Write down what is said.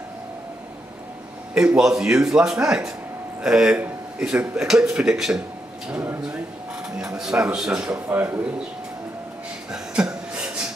It was used last night. It's an eclipse prediction. All right. Yeah, the silent It's got five wheels.